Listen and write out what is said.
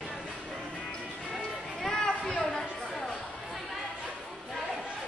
Ja, Fiona, goed zo.